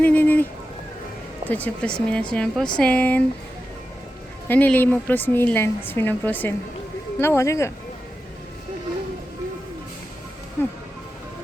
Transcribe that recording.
Ni ni ni ni. 79 90 sen. Yang ni 59 90 sen. Lawa juga.